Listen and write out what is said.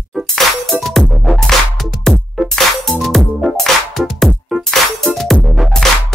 (no speech)